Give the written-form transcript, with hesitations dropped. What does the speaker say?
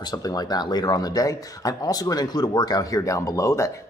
Or something like that later on the day. I'm also going to include a workout here down below that